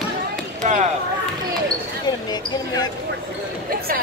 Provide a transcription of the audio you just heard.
Drive. Get him, Nick. Get him, Nick.